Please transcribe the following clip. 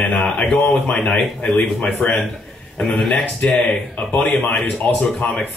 And I go on with my night. I leave with my friend. And then the next day, a buddy of mine who's also a comic.